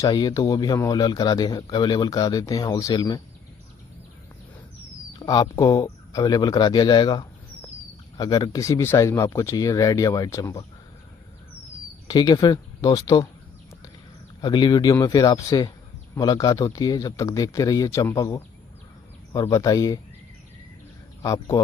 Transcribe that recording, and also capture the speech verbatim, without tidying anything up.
चाहिए तो वो भी हम अवेलेबल करा दें अवेलेबल करा देते हैं होलसेल में, आपको अवेलेबल करा दिया जाएगा अगर किसी भी साइज़ में आपको चाहिए रेड या वाइट चंपा। ठीक है फिर दोस्तों, अगली वीडियो में फिर आपसे मुलाकात होती है। जब तक देखते रहिए चंपा को और बताइए आपको।